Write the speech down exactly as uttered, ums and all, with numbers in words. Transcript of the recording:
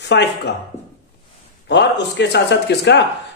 Five का, और उसके साथ साथ किसका?